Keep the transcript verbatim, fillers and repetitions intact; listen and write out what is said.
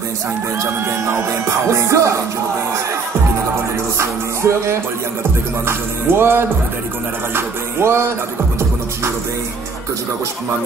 What's up? 여기 내가 번 돈으로 수영해. 수영해. 멀리 안 가도 돼, 그만 운전해. What? 너를 데리고 날아가 유럽에. What? 나도 가본 적은 없지 유럽에. 그저 가고 싶은 맘.